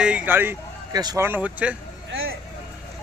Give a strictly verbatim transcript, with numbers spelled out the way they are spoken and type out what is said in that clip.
এই গাড়িকে সরানো হচ্ছে।